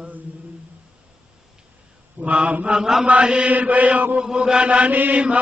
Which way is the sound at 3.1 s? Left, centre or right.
Right.